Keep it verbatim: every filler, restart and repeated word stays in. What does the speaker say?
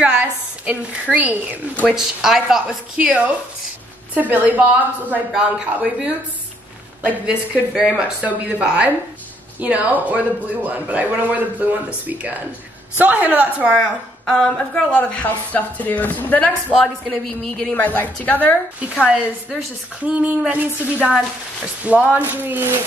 Dress in cream, which I thought was cute, to Billy Bob's with my brown cowboy boots. Like, this could very much so be the vibe, you know, or the blue one, but I wanna wear the blue one this weekend. So I'll handle that tomorrow. Um, I've got a lot of house stuff to do. So the next vlog is gonna be me getting my life together because there's just cleaning that needs to be done. There's laundry.